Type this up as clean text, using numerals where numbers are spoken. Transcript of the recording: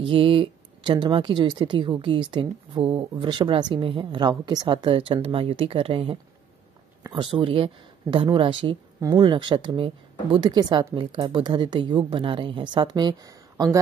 ये चंद्रमा की जो स्थिति होगी इस दिन वो वृषभ राशि में है, राहु के साथ चंद्रमा युति कर रहे हैं और सूर्य धनु राशि मूल नक्षत्र में बुध के साथ मिलकर बुधादित्य योग बना रहे हैं। साथ में